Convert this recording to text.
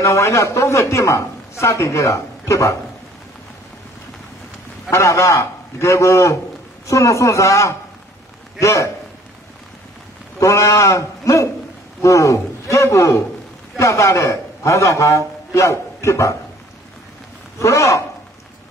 နဝါရီလ31မှာစတင်ခဲ့တာဖြစ်ပါတယ်။အဲ့ဒါကတကယ်ကိုစွန့်စွန့်စားတဲ့တော်လန်မှုကိုကဲကိုပြသတဲ့ခေါင်းဆောင်ကောင်းတယောက်ဖြစ်ပါတယ်။ဆိုတော့။